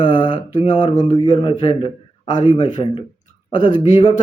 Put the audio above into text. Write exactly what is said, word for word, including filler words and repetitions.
তুমি আমার বন্ধু। You are my friend. Are you my friend? অর্থাৎ বি ভার্বটা।